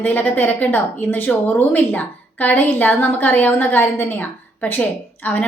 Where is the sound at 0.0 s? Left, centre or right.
Left.